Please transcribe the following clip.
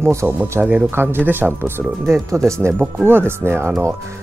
毛巣を持ち上げる感じでシャンプーする。で、ですね、僕はですね、